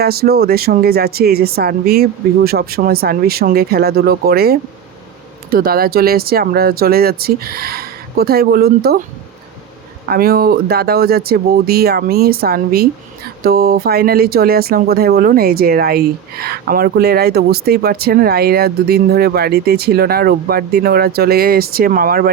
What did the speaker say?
আসলো, ওদের সঙ্গে যাচ্ছি। এই যে সানভি, বিহু সবসময় সানভির সঙ্গে খেলাধুলো করে। তো দাদা চলে এসছে, আমরা চলে যাচ্ছি। কোথায় বলুন তো? আমিও, দাদাও যাচ্ছে, বৌদি, আমি, সানভি। তো ফাইনালি চলে আসলাম কোথায় বলুন? এই যে রাই, আমার কুলে রাই। তো বুঝতেই পারছেন, রাইরা দুদিন ধরে বাড়িতে ছিল না, রোববার দিন ওরা চলে এসছে মামার বাড়ি।